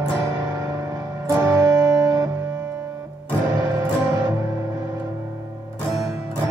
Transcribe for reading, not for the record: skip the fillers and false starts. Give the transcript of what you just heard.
(no speech)